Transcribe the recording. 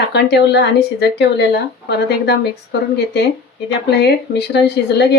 झाकण ठेवलं आणि शिजत ठेवलेलं परत एकदा मिक्स करून घेते. इथे आपलं हे मिश्रण शिजलं गेलं.